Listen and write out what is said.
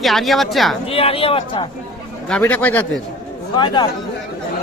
কি আরিয়া বাচ্চা? জি, আরিয়া বাচ্চা। গাভীটা কয় দাঁতের? 6 দাঁত।